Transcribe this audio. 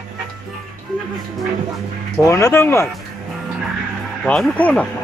Korna da mı var? Var mı korna?